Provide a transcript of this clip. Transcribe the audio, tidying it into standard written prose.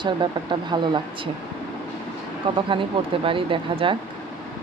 ব্যাপারটা ভালো লাগছে। কতখানি পড়তে পারি দেখা যাক।